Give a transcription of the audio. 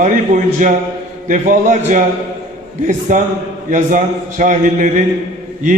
Tarih boyunca defalarca destan yazan şairlerin,